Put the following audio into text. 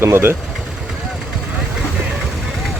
നടക്കുന്നത്.